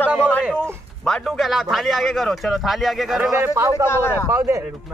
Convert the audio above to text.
बाटू क्या ला, थाली आगे करो, चलो थाली आगे करो। मेरे पाव का मोर है, पाव दे।